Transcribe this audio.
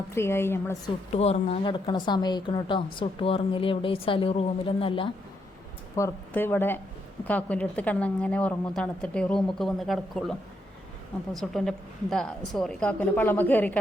രാത്രിയായി. നമ്മൾ സുട്ടു ഉറങ്ങാൻ കിടക്കണ സമയമായിക്കണം കേട്ടോ. സുട്ടു ഉറങ്ങൽ എവിടെ വെച്ചാൽ റൂമിലൊന്നല്ല, പുറത്ത് ഇവിടെ കാക്കുവിന്റെ അടുത്ത് കിടന്നങ്ങനെ ഉറങ്ങും. തണുത്തിട്ട് റൂമൊക്കെ വന്ന് കിടക്കുള്ളൂ. അപ്പോൾ സുട്ടുവിന്റെ എന്താ സോറി കാക്കുവിന്റെ പളമ കയറി.